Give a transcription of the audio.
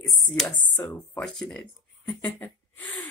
You are so fortunate.